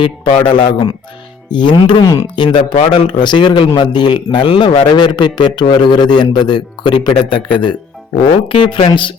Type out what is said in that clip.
Hit பாடலாகும். இன்றும் இந்த பாடல் ரசிகர்கள் மத்தியில் நல்ல வரவேற்பை பெற்று வருகிறது என்பது குறிப்பிடத்தக்கது. Okay friends,